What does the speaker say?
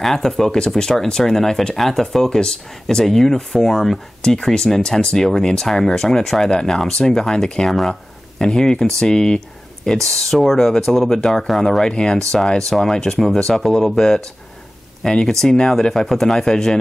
At the focus, if we start inserting the knife edge at the focus, is a uniform decrease in intensity over the entire mirror. So I'm going to try that now. I'm sitting behind the camera, and here you can see it's a little bit darker on the right hand side, so I might just move this up a little bit. And you can see now that if I put the knife edge in,